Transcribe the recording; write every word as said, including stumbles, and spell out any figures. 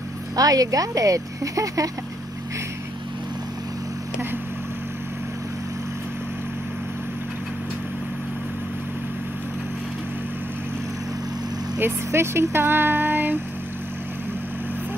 Oh, you got it. It's fishing time.